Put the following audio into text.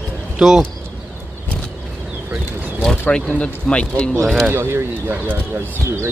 Two. More frightened the mic thing, boy. Here, you zero.